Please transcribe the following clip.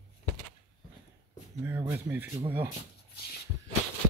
Bear with me if you will.